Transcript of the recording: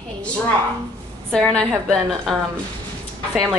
Hey. Sarah and I have been family.